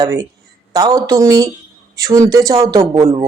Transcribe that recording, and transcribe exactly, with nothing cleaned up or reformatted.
যাবে, তাও তুমি শুনতে চাও তো বলবো।